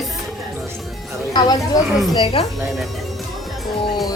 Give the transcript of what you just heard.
आवाज बिवाज बसलाय का? नाही. हो.